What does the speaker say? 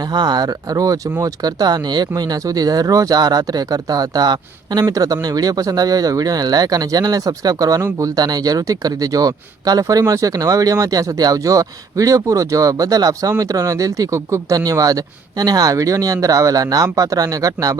હા, રોજ મોજ કરતા અને એક મહિના સુધી દરરોજ આ રાત્રે કરતા હતા. અને મિત્રો, તમને વિડીયો પસંદ આવ્યો હોય તો વિડીયોને લાઇક અને ચેનલને સબસ્ક્રાઈબ કરવાનું ભૂલતા નહીં, જરૂરથી કરી દેજો. કાલે ફરી મળશું એક નવા વિડીયોમાં, ત્યાં સુધી આવજો. વિડીયો પૂરો જોવા બદલ આપ સૌ મિત્રોનો દિલથી ખૂબ ખૂબ ધન્યવાદ. અને હા, વિડીયોની અંદર આવેલા નામ, પાત્ર અને ઘટના.